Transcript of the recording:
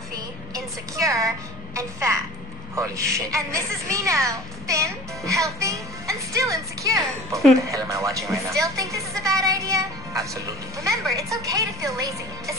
Insecure, and fat. Holy shit. And this is me now. Thin, healthy, and still insecure. But what the hell am I watching right now? Still think this is a bad idea? Absolutely. Remember, it's okay to feel lazy.